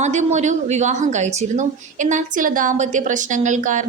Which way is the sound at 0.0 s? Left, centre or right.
Right.